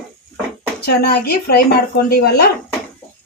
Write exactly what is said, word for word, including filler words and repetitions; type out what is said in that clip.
ಚೆನ್ನಾಗಿ ಫ್ರೈ ಮಾಡ್ಕೊಂಡಿವಲ್ಲ.